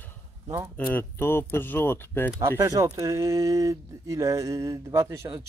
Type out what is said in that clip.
No. To Peugeot 5 A Peugeot ile? 2000,